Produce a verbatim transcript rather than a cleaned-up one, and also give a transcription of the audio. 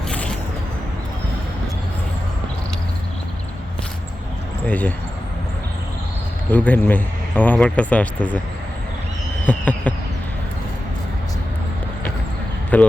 এই যে, look at me, ও আমার কাছে আসতেছে। হ্যালো।